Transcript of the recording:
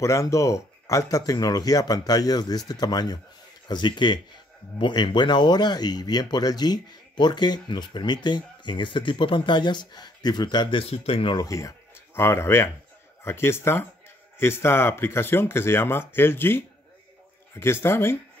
Alta tecnología a pantallas de este tamaño. Así que en buena hora y bien por LG, porque nos permite en este tipo de pantallas disfrutar de su tecnología. Ahora vean, aquí está esta aplicación que se llama LG. Aquí está, ven.